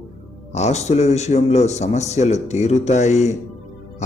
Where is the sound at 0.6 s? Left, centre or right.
Left.